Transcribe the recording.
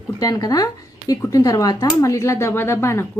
కుట్టాను కదా, ఈ కుట్టిన తర్వాత మళ్ళీ ఇట్లా దబ్బా దబ్బా నాకు.